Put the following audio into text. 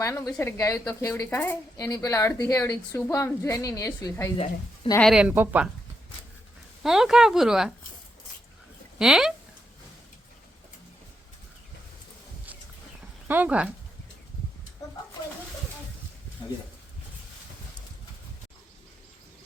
પાનું બિચારી ગાયું તો ખેવડી ખાય, એની પેલા અડધી ખેવડી શુભમ, જેની ને યશવી ખાઈ જાય ને હારે એને પપ્પા. હું ખા પૂરવા? હે, હું ખા?